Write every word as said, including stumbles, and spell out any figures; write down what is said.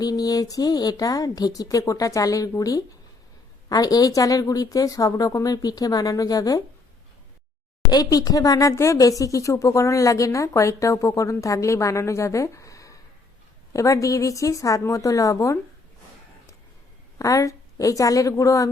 নিয়েছি, এটা ঢেকিতে কোটা চালের গুঁড়ি। আর এই চালের গুঁড়িতে সব রকমের পিঠে বানানো যাবে। এই পিঠে বানাতে বেশি কিছু উপকরণ লাগে না, কয়েকটা উপকরণ থাকলেই বানানো যাবে। এবার দিয়ে দিচ্ছি স্বাদ মতো লবণ। আর এই চালের গুঁড়ো আমি।